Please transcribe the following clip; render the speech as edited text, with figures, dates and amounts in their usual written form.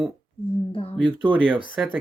Вікторія все-таки.